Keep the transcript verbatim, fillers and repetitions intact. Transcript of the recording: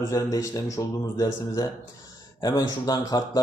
Üzerinde işlemiş olduğumuz dersimize hemen şuradan kartlar.